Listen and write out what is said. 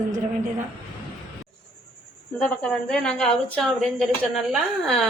செஞ்சிட வேண்டியதான். இந்த பக்கம் வந்து நாங்கள் அவிச்சோம் அப்படின்னு சொல்லி சொன்னெல்லாம்.